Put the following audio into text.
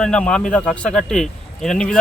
మా మీద కక్ష కట్టి అన్ని విధాలు.